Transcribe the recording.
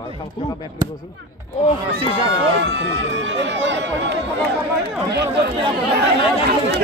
Joga bem é perigoso. Oh, se já foi, ele foi depois não tem como voltar mais não.